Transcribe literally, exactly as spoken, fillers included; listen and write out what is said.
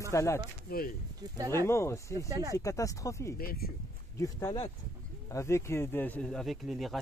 Phtalate. Oui. Vraiment, c'est catastrophique. Bien sûr. Du phtalate avec, des, avec les, les.